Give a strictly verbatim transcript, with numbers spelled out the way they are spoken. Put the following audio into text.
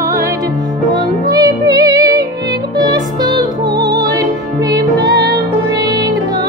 All my being, bless the Lord, remembering the